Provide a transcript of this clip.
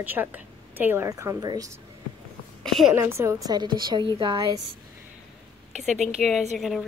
Chuck Taylor Converse. And I'm so excited to show you guys because I think you guys are going to